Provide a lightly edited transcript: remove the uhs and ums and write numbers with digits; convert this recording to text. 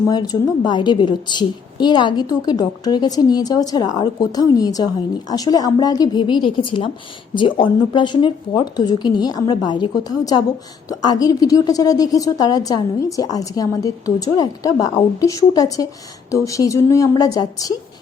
সময়ের জন্য বাইরে বেরোচ্ছি। এর আগে তো ওকে ডক্টরের কাছে নিয়ে যাওয়া ছাড়া আর কোথাও নিয়ে যাওয়া হয়নি। আসলে আমরা আগে ভেবেই রেখেছিলাম যে অন্নপ্রাশনের পর তোজোকে নিয়ে আমরা বাইরে কোথাও যাব। তো আগের ভিডিওটা যারা দেখেছো তারা জানোই যে আজকে আমাদের তোজোর একটা বা আউটডে শ্যুট আছে, তো সেই জন্যই আমরা যাচ্ছি।